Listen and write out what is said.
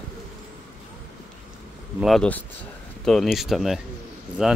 Mladost to ništa ne zanima.